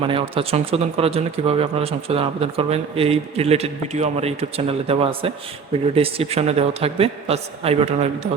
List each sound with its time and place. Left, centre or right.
0.0 s speech: centre